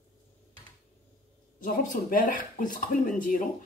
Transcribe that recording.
جربته البارح، قلت قبل ما نديرو.